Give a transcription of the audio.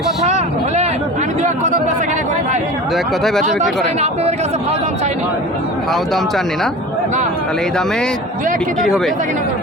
কথা হলে আমি দু এক কথা বেচা কিনা করি ভাই। দু এক কথায় বেচা বিক্রি করেন। আপনাদের কাছে ভালো দাম চাইনি। ফাও দাম চাননি না? না। তাহলে এই দামে দু এক বিক্রি হবে। বেচা কিনা করবো।